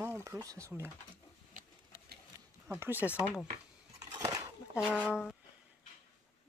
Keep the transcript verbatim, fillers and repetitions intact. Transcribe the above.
En plus, elles sont bien. En plus, elles sentent bon. Euh...